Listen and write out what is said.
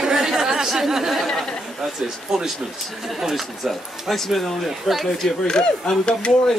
That's it. Punishment. Punishment. So thanks a million, Áine. Fair play to you. Very good. And we've got more.